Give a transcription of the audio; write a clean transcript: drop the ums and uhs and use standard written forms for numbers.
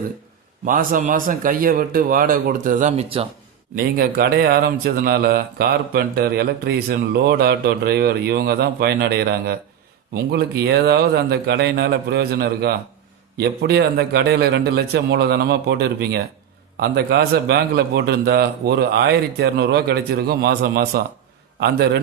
மாதம் மாதம் கையை விட்டு வாடகை கொடுத்தது தான் மிச்சம். நீங்கள் கடையை ஆரம்பித்ததுனால carpenter, electrician, load auto driver இவங்க தான் பயனடைகிறாங்க. உங்களுக்கு ஏதாவது அந்த கடையினால் பிரயோஜனம் இருக்கா? எப்படியும் அந்த கடையில் 2 லட்சம் மூலதனமாக போட்டிருப்பீங்க. அந்த காசை பேங்க்கில் போட்டிருந்தா ஒரு 1200 ரூவா கிடைச்சிருக்கும் மாதம் மாதம். அந்த